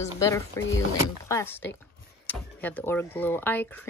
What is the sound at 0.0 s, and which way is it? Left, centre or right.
Female singing, centre.